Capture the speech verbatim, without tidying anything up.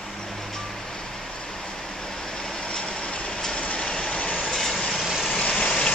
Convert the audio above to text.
(no speech)